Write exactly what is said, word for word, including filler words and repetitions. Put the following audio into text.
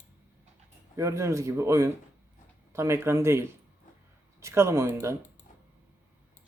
Gördüğünüz gibi oyun tam ekran değil. Çıkalım oyundan.